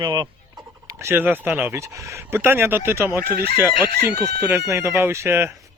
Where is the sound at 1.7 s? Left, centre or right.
Right.